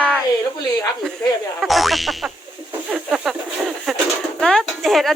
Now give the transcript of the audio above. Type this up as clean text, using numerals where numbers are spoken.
ลพบุรีครับอยู่กรุงเทพเนี่ยครับ แล้วเหตุอัน